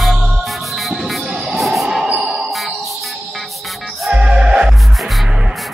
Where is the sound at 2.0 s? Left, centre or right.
Centre.